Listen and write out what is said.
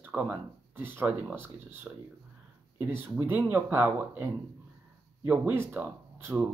To come and destroy the mosquitoes for you. It is within your power and your wisdom to